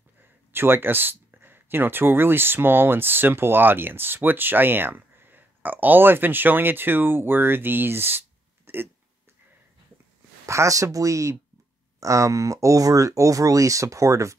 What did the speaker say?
to like a, you know, to a really small and simple audience, which I am. All I've been showing it to were these possibly overly supportive